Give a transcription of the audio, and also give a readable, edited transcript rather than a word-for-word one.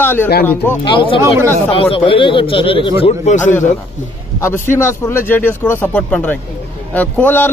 இருக்கிறாங்க, அவங்க support. Good person sir. அப்ப ஸ்ரீனிவாஸ்புர்ல ஜேடிஎஸ் கூட சப்போர்ட் பண்றாங்க. கோலார்.